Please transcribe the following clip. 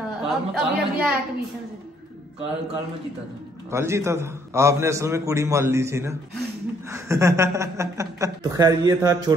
अभी अभी आया कमीशन से। कल मैं जीता था। कल जीता था आपने, असल में कुड़ी मार ली थी ना। तो खैर ये था।